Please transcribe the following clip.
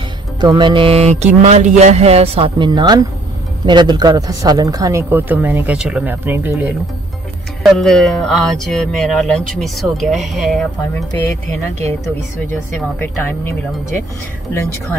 तो मैंने कीमा लिया है, साथ में नान। मेरा दिल कर रहा था सालन खाने को, तो मैंने कहा चलो मैं अपने लिए ले लूँ। कल आज मेरा लंच मिस हो गया है, अपॉइंटमेंट पे थे ना गए, तो इस वजह से वहाँ पे टाइम नहीं मिला मुझे लंच खाने।